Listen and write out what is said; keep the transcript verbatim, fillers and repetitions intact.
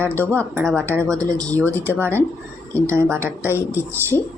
দেবো। আপনারা বাটারের বদলে ঘিও দিতে পারেন, কিন্তু আমি বাটারটাই দিচ্ছি।